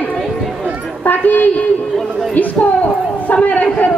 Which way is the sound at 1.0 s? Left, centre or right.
Left.